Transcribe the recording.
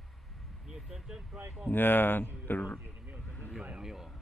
Yeah, the 没有没有。